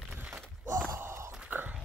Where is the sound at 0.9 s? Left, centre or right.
Right.